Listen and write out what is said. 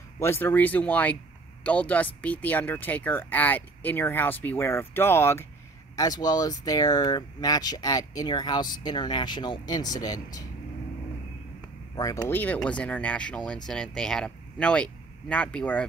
Was the reason why Goldust beat The Undertaker at In Your House Beware of Dog, as well as their match at In Your House International Incident. Or I believe it was International Incident. They had a... No, wait, not Beware of